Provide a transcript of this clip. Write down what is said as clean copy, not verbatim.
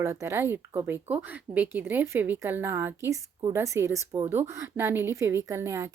ಥರ ಇಟ್ಕೋಬೇಕು. ಬೇಕಿದ್ದರೆ ಫೆವಿಕಲ್ನ ಹಾಕಿ ಕೂಡ ಸೇರಿಸ್ಬೋದು. ನಾನಿಲ್ಲಿ ಫೆವಿಕಲ್ನೇ ಹಾಕಿ.